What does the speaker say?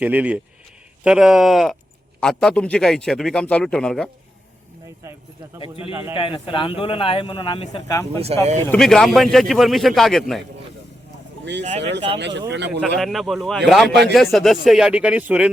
केलेली आहे. तर आता तुमची काय इच्छा आहे? तुम्ही काम चालू ठेवणार का? नाही साहेब, जसं बोलणं झालं. ॲक्च्युली काय ना सर, आंदोलन आहे म्हणून आम्ही सर काम पण स्टॉप केलं. तुम्ही ग्रामपंचायतची परमिशन का घेत नाही? तुम्ही सरळ सगळ्या शेतकऱ्यांना बोलवा. सगळ्यांना बोलवा. ग्रामपंचायत सदस्य या ठिकाणी सुरेंद्र.